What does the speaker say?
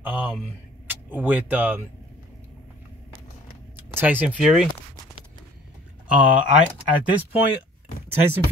with Tyson Fury. At this point, Tyson